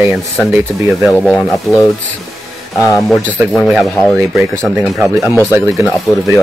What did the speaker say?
And Sunday to be available on Uploadz. Or just like when we have a holiday break or something, I'm most likely going to upload a video.